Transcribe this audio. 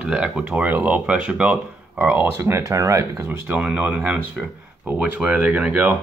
To the equatorial low pressure belt are also going to turn right because we're still in the northern hemisphere. But which way are they going to go?